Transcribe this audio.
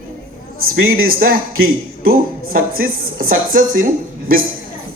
Speed is the key to success in.